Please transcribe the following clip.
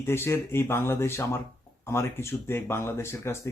দেশের এই বাংলাদেশ আমারে কিছু দেখ, বাংলাদেশের কাছ থেকে।